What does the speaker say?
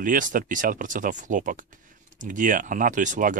Полиэстер, 50% хлопок, где она, то есть влага.